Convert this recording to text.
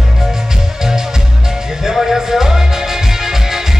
Y el tema ya se va.